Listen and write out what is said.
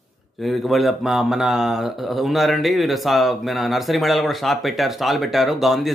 వాళ్ళు మన ఉన్నారండి. వీళ్ళు మన నర్సరీ మేళాలు కూడా షాప్ పెట్టారు, స్టాల్ పెట్టారు. గాంధీ.